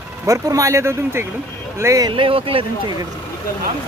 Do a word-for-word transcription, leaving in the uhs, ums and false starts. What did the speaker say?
भरपूर माल येतो तुमच्या इकडून. लय लय वकलं तुमच्या इकडचं.